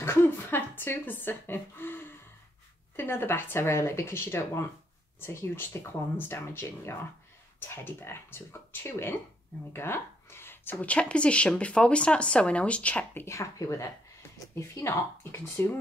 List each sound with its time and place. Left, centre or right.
0.0 s a sound: left
3.0 s speech: left
13.2 s speech: left